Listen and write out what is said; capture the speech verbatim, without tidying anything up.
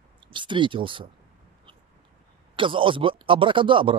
Встретился. Казалось бы, абракадабра.